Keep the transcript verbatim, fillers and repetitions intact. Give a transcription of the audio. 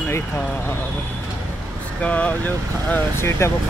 नहीं था। और उसका जो सीट है वो।